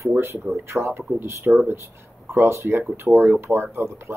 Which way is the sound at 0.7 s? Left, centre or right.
Right.